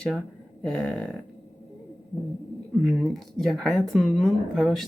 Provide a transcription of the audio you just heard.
Yani hayatının